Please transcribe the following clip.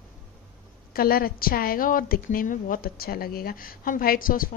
Colour अच्छा आएगा और दिखने में बहुत अच्छा लगेगा। हम वाइट सॉस।